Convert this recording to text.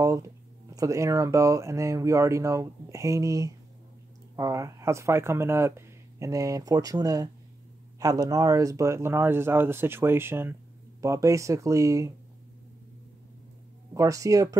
For the interim belt, and then we already know Haney has a fight coming up, and then Fortuna had Linares, but Linares is out of the situation. But basically, Garcia.